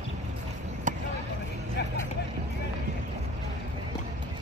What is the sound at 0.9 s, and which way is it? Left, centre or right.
Vehicle, right.